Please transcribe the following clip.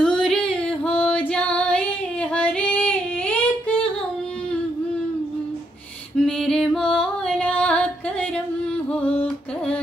दूर हो जाए हर एक गम, मेरे मौला करम हो।